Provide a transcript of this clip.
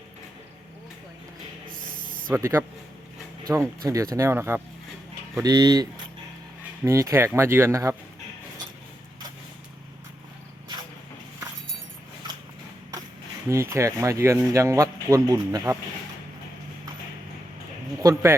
สวัสดีครับ ช่องช่างเดี่ยว Channel นะครับ พอดี มีแขกมาเยือนนะครับ มีแขกมาเยือนยังวัดกวนบุญนะครับ คนแปลก